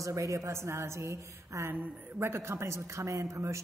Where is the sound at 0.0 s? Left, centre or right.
Right.